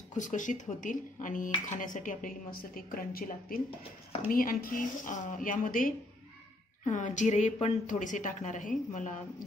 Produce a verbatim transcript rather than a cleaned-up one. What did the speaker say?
खुसखुशीत होतील आणि खाण्यासाठी आपल्याला मस्त ते क्रंची लागतील. मी आणखी यामध्ये जिरे पण थोडेसे टाकणार आहे. मला.